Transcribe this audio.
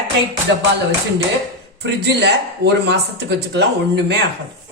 Tight டப்பாவில் வச்சுட்டு ஃப்ரிட்ஜில் ஒரு மாதத்துக்கு வச்சுக்கலாம், ஒன்றுமே ஆகாது.